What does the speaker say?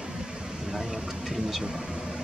何を食ってるんでしょうか。